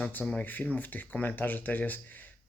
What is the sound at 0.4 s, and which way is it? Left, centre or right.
Speech, left.